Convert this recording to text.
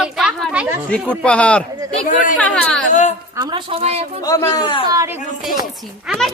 ত্রিকুট পাহাড়। ত্রিকুট পাহাড়। আমরা সবাই এখন ত্রিকুট পাহাড়ে ঘুরতে এসেছি।